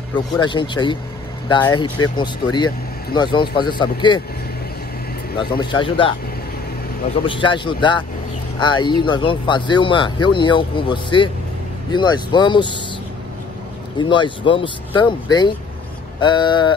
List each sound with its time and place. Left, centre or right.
0.1 s speech: centre
5.4 s speech: centre
7.2 s speech: centre
13.9 s speech: centre